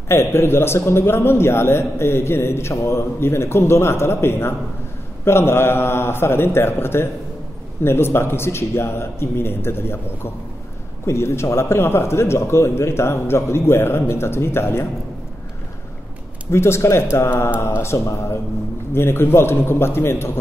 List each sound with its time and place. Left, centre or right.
0.1 s a man's voice: left
11.1 s a man's voice: left
16.4 s a man's voice: left
17.8 s mantra: left
18.9 s a man's voice: left